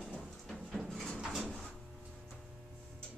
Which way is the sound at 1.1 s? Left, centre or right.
Centre.